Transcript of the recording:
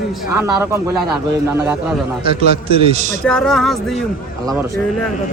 আর না রকম বলে আর আগে না না গাতরা জানা। 1,30,000। আচ্ছা, আর হাঁস দিম। আল্লাহ ভরসা।